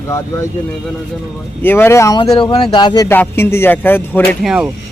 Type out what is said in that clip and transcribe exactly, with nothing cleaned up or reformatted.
গাছ বাইকে নেবে না কেন ভাই? এবারে আমাদের ওখানে গাছে ডাব কিনতে যাক, তাহলে ধরে ঠেয়াবো।